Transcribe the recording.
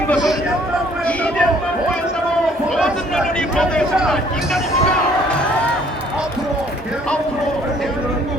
것을 200만 모였다고 모든 언론이 보도했습니다. 인간입니까? 앞으로 대한민국.